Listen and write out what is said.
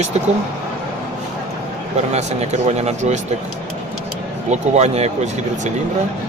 Джойстиком, перенесення керування на джойстик, блокування якогось гідроциліндра.